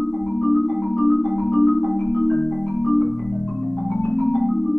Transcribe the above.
(no speech)